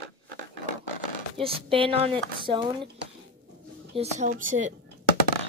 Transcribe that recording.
Just spin on its own. Just helps it.